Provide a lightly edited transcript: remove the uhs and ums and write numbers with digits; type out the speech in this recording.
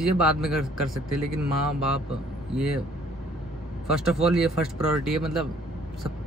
ये बाद में कर सकते हैं, लेकिन माँ बाप ये first of all ये फर्स्ट प्रायोरिटी है। मतलब सब।